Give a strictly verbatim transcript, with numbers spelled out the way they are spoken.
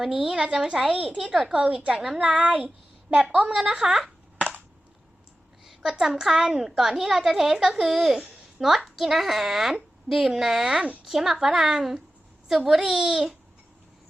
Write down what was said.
วันนี้เราจะมาใช้ที่ตรวจโควิดจากน้ำลาย แบบอมกันนะคะ กฎสำคัญก่อนที่เราจะ test ก็คือ งดกินอาหาร ดื่มน้ำเคี้ยวหมากฝรั่ง สูบบุหรี่